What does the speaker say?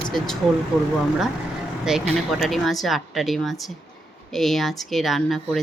আজকে ঝোল করব আমরা। তাই এখানে কটা ডিম আছে? 8টা ডিম আছে। এই আজকে রান্না করে।